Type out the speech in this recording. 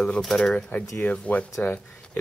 A little better idea of what it